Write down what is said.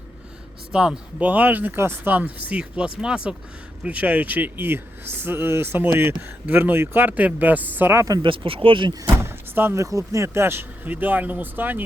Стан багажника, стан всіх пластмасок, включаючи і самої дверної карти, без царапин, без пошкоджень. Стан вихлопни теж в ідеальному стані.